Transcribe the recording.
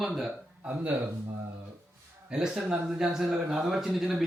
அந்த அந்த எலெக்ஷன் அந்த ஜங்ஷனில் கட்டின அந்த மாதிரி சின்ன சின்ன.